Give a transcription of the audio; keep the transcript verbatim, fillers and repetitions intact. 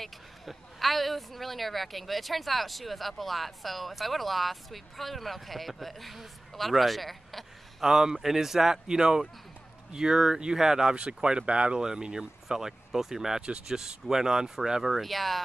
Like, I, it was really nerve-wracking, but it turns out she was up a lot, so if I would have lost, we probably would have been okay, but it was a lot of Right. pressure. Um, and is that, you know, you're, you had obviously quite a battle, and I mean, you felt like both your matches just went on forever. And Yeah.